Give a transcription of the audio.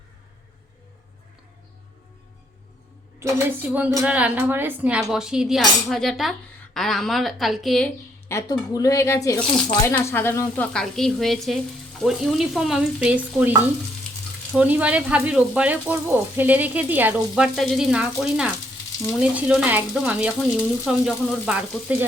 চলে এসেছি বন্ধুরা রান্নাঘরে, স্নেহা বসিয়ে দিই আলু ভাজাটা। আর আমার কালকে এত ভুল হয়ে গেছে, এরকম হয় না সাধারণত, কালকেই হয়েছে। ওর ইউনিফর্ম আমি প্রেস করিনি, শনিবারে ভাবি রোববারে করব, ফেলে রেখে দিই, আর রোববারটা যদি না করি না, মনে ছিল না একদম। আমি যখন ইউনিফর্ম যখন ওর বার করতে যাই।